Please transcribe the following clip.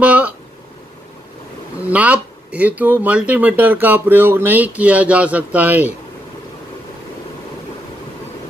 नाप हेतु मल्टीमीटर का प्रयोग नहीं किया जा सकता है।